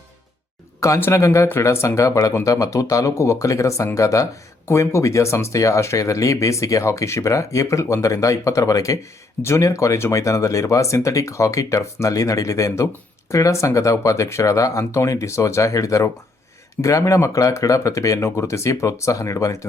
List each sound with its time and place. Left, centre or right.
1.1 s speech: left
1.5 s speech: left